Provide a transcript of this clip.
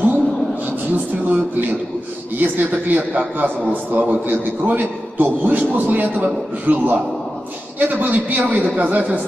Одну единственную клетку. И если эта клетка оказывалась стволовой клеткой крови, то мышь после этого жила. Это были первые доказательства.